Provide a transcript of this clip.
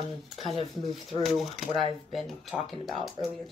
Kind of move through what I've been talking about earlier.